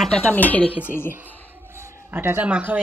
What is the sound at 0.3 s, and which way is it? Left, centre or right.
Speech, left.